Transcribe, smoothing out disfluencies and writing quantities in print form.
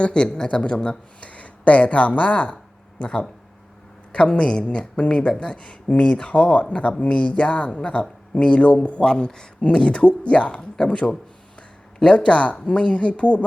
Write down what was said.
เห็นนะท่านผู้ชมนะ แต่ถามว่านะครับ เขมรเนี่ยมันมีแบบไหน มีทอดนะครับ มีย่างนะครับ มีลมควัน มีทุกอย่างท่านผู้ชม แล้วจะไม่ให้พูด